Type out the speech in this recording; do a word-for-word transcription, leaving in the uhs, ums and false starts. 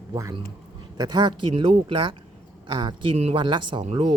วัน แต่ถ้ากินลูกละ กินวันละ สอง ลูก